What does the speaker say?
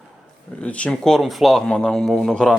Чим корм флагмана, умовно, гран.